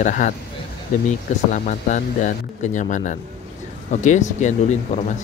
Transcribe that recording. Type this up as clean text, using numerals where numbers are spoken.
Istirahat demi keselamatan dan kenyamanan. Oke, sekian dulu informasi.